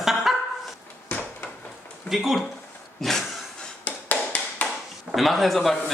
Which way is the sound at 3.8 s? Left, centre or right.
Left.